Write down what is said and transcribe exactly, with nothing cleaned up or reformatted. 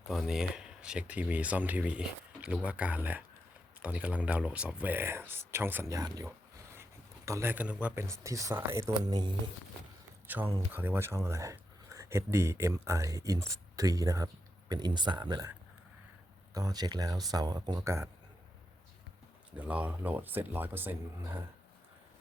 ตอนนี้เช็คทีวีซ่อมทีวี รู้อาการแล้ว ตอนนี้กำลังดาวน์โหลดซอฟต์แวร์ช่องสัญญาณอยู่ ตอนแรกก็นึกว่าเป็นที่สายตัวนี้ ช่องเขาเรียกว่าช่องอะไร H D M I in สาม นะครับ เป็น in สามนี่แหละ ก็เช็คแล้วเสาอากงอากาศ เดี๋ยวรอโหลดเสร็จร้อยเปอร์เซ็นต์นะฮะ